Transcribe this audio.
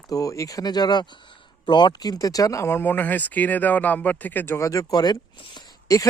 তো এখানে যারা প্লট কিনতে চান, আমার মনে হয় স্ক্রিনে দেওয়া নাম্বার থেকে যোগাযোগ করেন। এখানে।